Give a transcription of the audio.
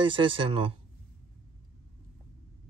Es ese no.